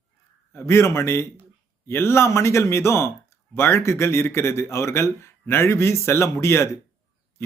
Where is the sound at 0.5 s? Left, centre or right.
Left.